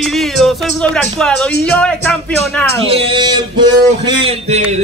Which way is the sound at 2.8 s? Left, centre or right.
Right.